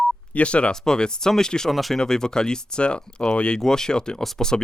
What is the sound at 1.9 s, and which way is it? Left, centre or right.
Speech, centre.